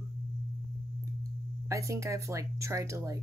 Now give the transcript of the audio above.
I think I've like tried to like